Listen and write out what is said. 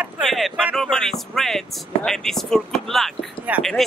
Yeah, but normally it's red and it's for good luck. Yeah. And